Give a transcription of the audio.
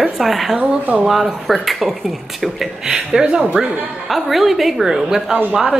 There's a hell of a lot of work going into it. There's a room, a really big room with a lot of